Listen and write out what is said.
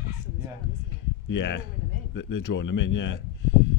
Yeah. They're drawing them in, yeah.